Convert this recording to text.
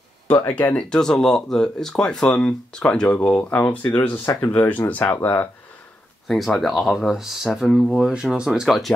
But again, it does a lot that it's quite fun, it's quite enjoyable, and obviously there is a second version that's out there. I think it's like the ARVA 7 version or something. It's got a